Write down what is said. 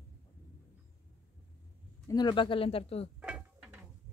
Y no lo va a calentar todo. No.